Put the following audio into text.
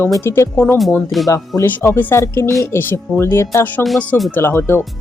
সমিতিতে কোনো মন্ত্রী বা পুলিশ অফিসারকে নিয়ে এসে ফুল দিয়ে তার সঙ্গে ছবি তোলা হতো।